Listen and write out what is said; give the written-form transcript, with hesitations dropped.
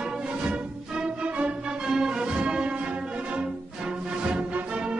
(no speech)